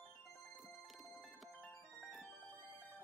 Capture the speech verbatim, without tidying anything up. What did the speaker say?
(no speech)